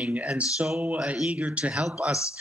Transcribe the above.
And so eager to help us.